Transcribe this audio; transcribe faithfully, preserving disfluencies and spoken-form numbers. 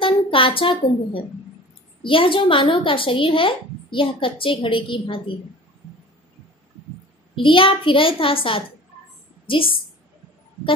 तन काचा कुंभ है। यह जो मानव का शरीर है यह कच्चे घड़े की भांति है। लिया फिरे था साथ, जिस।